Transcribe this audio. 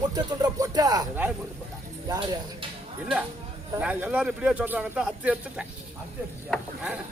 முட்டை துன்ற பொட்டை. யாரு? இல்ல, நான் எல்லாரும் இப்படியே சொல்றாங்க தான் அத்து எடுத்துட்டேன்.